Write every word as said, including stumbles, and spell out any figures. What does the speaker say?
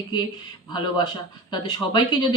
ভালোবাসা, তাদের সবাইকে যদি।